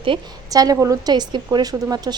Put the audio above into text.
চাইলে হলুদটা স্কিপ করে শুধুমাত্র।